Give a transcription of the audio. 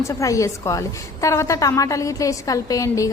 Fry చేసుకోవాలి. తర్వాత టమాటాలు ఇట్లా వేసి కలిపేయండి.